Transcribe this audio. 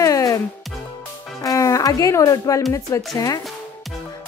Again ஒரு 12 minutes வச்சேன்.